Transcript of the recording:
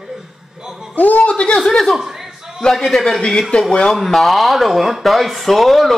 ¡Te quedo sin eso! La que te perdiste, weón, malo, weón, estás solo.